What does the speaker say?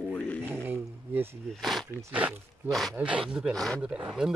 Yes, yes, yes, Principal. Well, in the belly, in the belly, in the